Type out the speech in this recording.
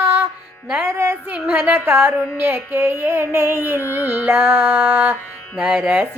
ನರಸಿಂಹನ ಕಾರುಣ್ಯಕ್ಕೆ ಎಣೆಯಿಲ್ಲ.